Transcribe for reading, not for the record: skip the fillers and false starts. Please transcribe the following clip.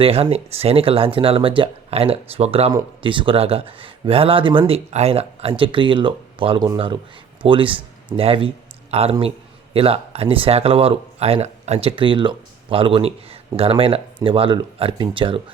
దేహాన్ని సైనిక లాంఛనాల మధ్య ఆయన స్వగ్రామం తీసుకురాగా వేలాది మంది ఆయన అంత్యక్రియల్లో పాల్గొన్నారు. Police, navy, army ఇలా అన్ని శాఖల వారు ఆయన అంత్యక్రియల్లో పాల్గొని ఘనమైన నివాళులు అర్పించారు.